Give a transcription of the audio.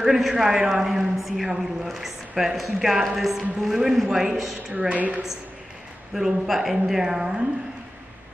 We're gonna try it on him and see how he looks. But he got this blue and white striped little button down.